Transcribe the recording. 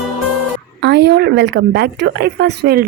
Hi all, welcome back to Aifa's World.